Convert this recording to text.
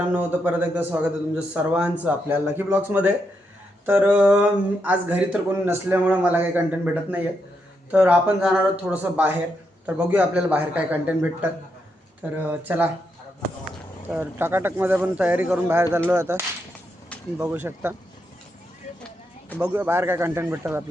मित्रांनो, तर परत एकदा स्वागत आहे तुमच्या सर्वांचं आपल्या लकी ब्लॉग्समध्ये. तर आज घरी तर कोणी नसल्यामुळं मला काही कंटेंट भेटत नाही आहे. तर आपण जाणार आहोत थोडंसं बाहेर. तर बघूया आपल्याला बाहेर काय कंटेंट भेटतात. तर चला, तर टकाटकमध्ये आपण तयारी करून बाहेर चाललो आता, तुम्ही बघू शकता. तर बघूया बाहेर काय कंटेंट भेटतात आपल्याला.